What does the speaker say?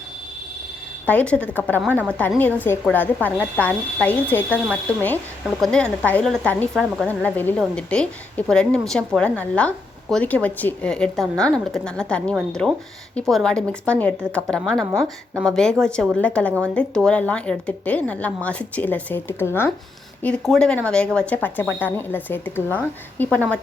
தயிர் சேர்த்ததுக்கப்புறமா நம்ம தண்ணி எதுவும் சேர்க்கக்கூடாது. பாருங்கள், தயிர் சேர்த்தது மட்டுமே நமக்கு வந்து அந்த தயிரோட தண்ணி ஃபுல்லாக நமக்கு வந்து நல்லா வெளியில் வந்துட்டு இப்போ 2 நிமிஷம் போல் நல்லா கொதிக்க வச்சு எடுத்தோம்னா நம்மளுக்கு நல்லா தண்ணி வந்துடும். இப்போ ஒரு வாட்டி மிக்ஸ் பண்ணி எடுத்ததுக்கப்புறமா நம்ம வேக வச்ச உருளைக்கிழங்கை வந்து தோலெல்லாம் எடுத்துகிட்டு நல்லா மசிச்சு இதில் சேர்த்துக்கலாம். இது கூடவே நம்ம வேக வச்ச பச்சை பட்டாணி இதில் சேர்த்துக்கலாம். இப்போ நம்ம